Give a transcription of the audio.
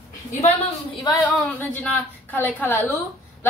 I bai bai menjina kale kalalu.